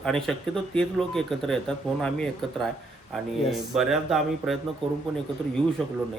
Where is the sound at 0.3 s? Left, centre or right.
Centre.